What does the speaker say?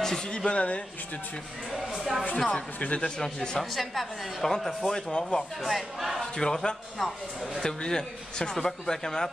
Si tu dis bonne année, je te tue. Je te tue parce que je déteste les gens qui disent ça. J'aime pas bonne année. Par contre, t'as foiré ton au revoir. Tu vois. Ouais. Si tu veux le refaire? Non. T'es obligé. Sinon, je peux pas couper la caméra.